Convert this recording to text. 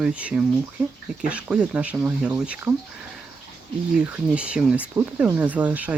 Мухи, які шкодять нашим огірочкам. Їх ні з чим не сплутати, вони залишають.